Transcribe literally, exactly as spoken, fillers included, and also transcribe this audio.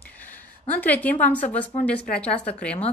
Între timp am să vă spun despre această cremă.